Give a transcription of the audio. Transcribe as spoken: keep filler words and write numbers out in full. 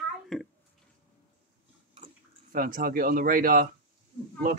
Found target on the radar. Lock.